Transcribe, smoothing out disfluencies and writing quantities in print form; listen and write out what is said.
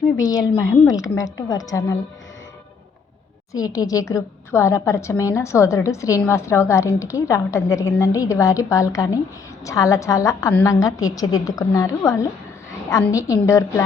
VL Maham, welcome back to our channel. CTG group ద్వారా పరిచయమైన సోదరుడు శ్రీనివాసరావు గారింటికి రావటం జరిగిందండి. ఇది వారి బాల్కనీ. చాలా చాలా అందంగా తీర్చిదిద్దుకున్నారు వాళ్ళు. అన్ని ఇండోర్.